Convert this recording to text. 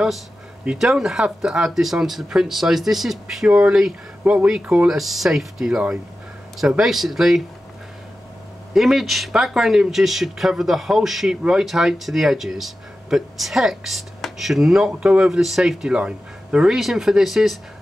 You don't have to add this onto the print size. This is purely what we call a safety line. So basically, background images should cover the whole sheet right out to the edges, but text should not go over the safety line. The reason for this is